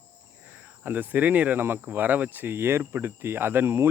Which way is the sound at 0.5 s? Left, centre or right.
Right.